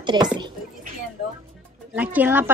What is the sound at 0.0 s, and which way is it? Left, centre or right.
Speech, centre.